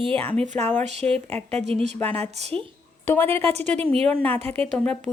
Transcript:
দিয়ে আমি flower shape একটা জিনিস বানাচ্ছি। তোমাদের কাছে যদি মিরর না থাকে তোমরা।